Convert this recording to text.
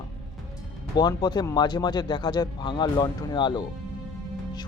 বনপথে মাঝে মাঝে দেখা যায় ভাঙা লণ্ঠনের আলো।